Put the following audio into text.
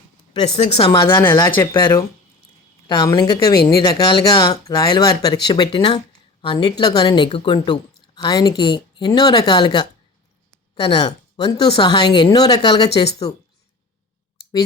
ప్రశ్నకు సమాధానం ఎలా చెప్పారు? రామలింగ కవి ఎన్ని రకాలుగా రాయలవారి పరీక్ష పెట్టినా అన్నిట్లో కానీ నెగ్గుకుంటూ ఆయనకి ఎన్నో రకాలుగా తన వంతు సహాయంగా ఎన్నో రకాలుగా చేస్తూ.